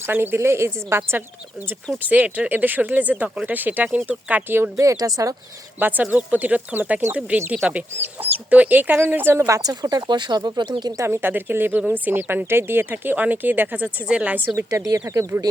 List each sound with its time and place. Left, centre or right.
0.1 s a woman's voice: right
2.0 s speech: right
4.4 s speech: right
4.8 s speech: right
5.8 s speech: right
9.5 s speech: right
11.0 s speech: right
14.5 s speech: right